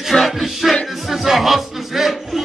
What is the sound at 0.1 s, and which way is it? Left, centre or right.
Music, centre.